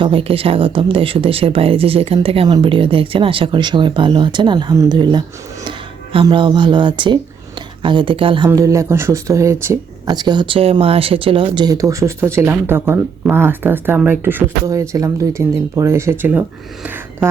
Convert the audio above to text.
সবাইকে স্বাগতম। দেশ ও দেশের বাইরে যে যেখান থেকে আমার ভিডিও দেখছেন, আশা করি সবাই ভালো আছেন। আলহামদুলিল্লাহ আমরাও ভালো আছি। আগে থেকে আলহামদুলিল্লাহ এখন সুস্থ হয়েছি। আজকে হচ্ছে মা এসেছিল, যেহেতু অসুস্থ ছিলাম তখন মা আস্তে আস্তে আমরা একটু সুস্থ হয়েছিলাম, 2-3 দিন পরে এসেছিল। তো।